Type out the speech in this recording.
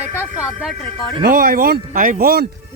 Better stop that recording. No, I won't. I won't.